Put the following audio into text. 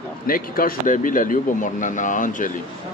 Neki kažu da je bila ljubomorna na Anđeli.